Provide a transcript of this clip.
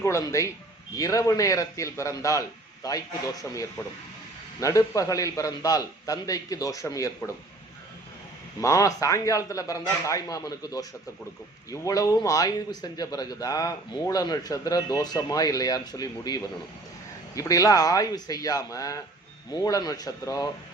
குழந்தை இரவு நேரத்தில் பிறந்தால் தாய்க்கு தோஷம் ஏற்படும். நடுப்பகலில் பிறந்தால் தந்தைக்கு தோஷம் ஏற்படும். சாயங்காலத்தில் பிறந்தால் தாய் மாமனுக்கு தோஷத்தை கொடுக்கும். இவ்வளவும் ஆய்வு செஞ்ச பிறகுதான் மூல நட்சத்திர தோஷமா இல்லையான்னு சொல்லி முடிவு பண்ணணும். இப்படியெல்லாம் ஆய்வு செய்யாம மூல நட்சத்திரம்.